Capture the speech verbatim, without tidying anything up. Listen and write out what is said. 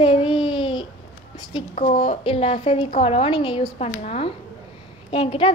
ஃபெவி ஸ்டிக்கோ இல்லை ஃபெவிகாலோ நீங்கள் யூஸ் பண்ணலாம். என்கிட்ட.